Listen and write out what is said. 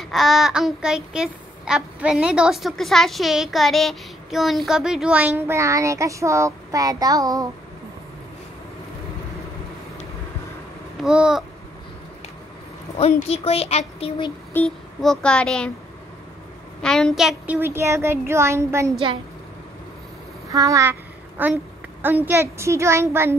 Uncle के अपने दोस्तों के साथ शेयर करें कि उनको भी ड्राइंग बनाने का शौक़ पैदा हो। वो उनकी कोई एक्टिविटी वो करें एंड उनकी एक्टिविटी अगर ड्राइंग बन जाए, हाँ उनकी अच्छी ड्राइंग बन।